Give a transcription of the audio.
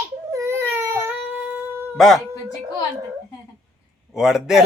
ಬಾ. ಚಿಕ್ಕು ಅಂತ. ಹೊಡ್ದೆ.